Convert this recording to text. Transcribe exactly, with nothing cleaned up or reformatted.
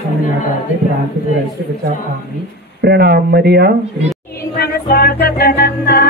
हमें न डाल दे, परंतु बुराई से बचा। आमीन। प्रणाम मरिया। मन स्वागत नंदा।